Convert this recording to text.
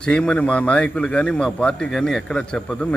చేయమని మా నాయకులు కానీ మా పార్టీ కానీ ఎక్కడా చెప్పదు.